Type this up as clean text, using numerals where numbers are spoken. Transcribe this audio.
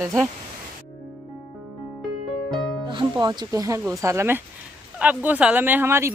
थे। तो हम पहुंच चुके हैं गौशाला में। अब गौशाला में हमारी।